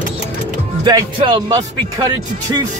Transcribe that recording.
That must be cut into two